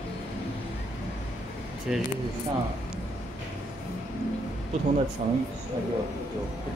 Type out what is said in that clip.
这就是上不同的层，它就有不。